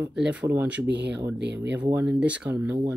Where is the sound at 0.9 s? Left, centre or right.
Right.